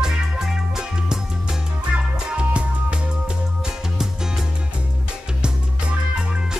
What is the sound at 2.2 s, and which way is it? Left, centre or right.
Music, right.